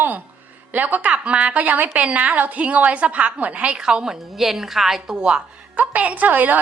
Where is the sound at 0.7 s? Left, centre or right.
Right; by 5.4 s centre.